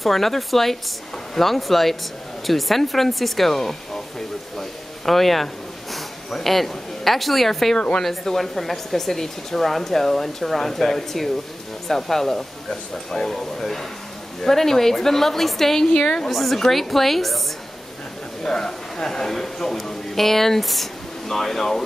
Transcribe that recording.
For another flight, long flight, to San Francisco. Our favorite flight. Oh yeah. And actually our favorite one is the one from Mexico City to Toronto and Toronto to Sao Paulo. That's my favorite one. Yeah. But anyway, it's been lovely staying here. This is a great place. And 9 hours.